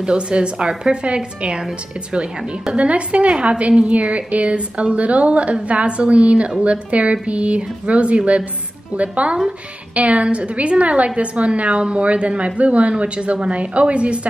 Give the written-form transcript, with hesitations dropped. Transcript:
The doses are perfect and it's really handy. The next thing I have in here is a little Vaseline Lip Therapy Rosy Lips Lip Balm. And the reason I like this one now more than my blue one, which is the one I always used to